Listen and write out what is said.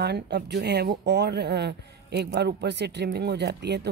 अब जो है वो और एक बार ऊपर से ट्रिमिंग हो जाती है तो।